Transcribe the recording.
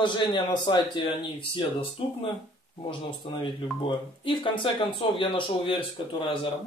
Приложения на сайте, они все доступны, можно установить любое. И в конце концов я нашел версию, которая заработала.